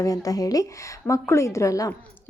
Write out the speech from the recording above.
ಅಂತ ಹೇಳಿ ಮಕ್ಕಳು ಇದ್ರಲ್ಲ.